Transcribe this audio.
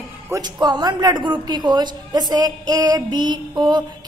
कुछ common blood group की खोज जैसे A, B, O।